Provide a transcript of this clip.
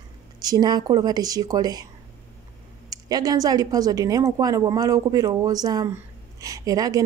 Kinaakola oba tekiikole? Yagenze ali puzzled, naye mukwano bw'omala okubirowoozaamu era agenda.